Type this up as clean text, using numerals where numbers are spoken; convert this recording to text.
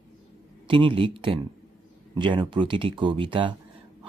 তিনি লিখতেন যেন প্রতিটি কবিতা।